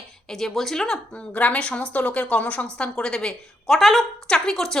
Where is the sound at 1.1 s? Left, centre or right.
Left.